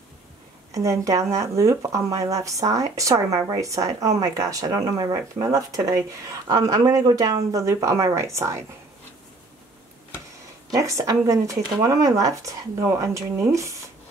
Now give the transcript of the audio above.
And then down that loop on my left side, sorry, my right side. Oh my gosh, I don't know my right from my left today. I'm going to go down the loop on my right side. Next, I'm going to take the one on my left, go underneath.